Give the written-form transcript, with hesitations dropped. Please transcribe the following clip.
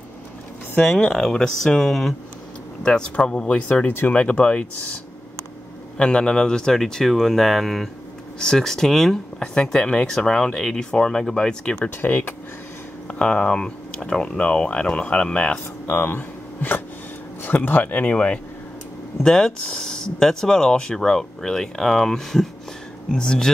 thing. I would assume that's probably 32 megabytes, and then another 32, and then 16. I think that makes around 84 megabytes, give or take. I don't know. I don't know how to math. But anyway, that's about all she wrote, really. It's just